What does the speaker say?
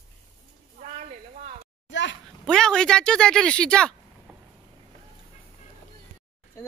不要回家，就在这里睡觉。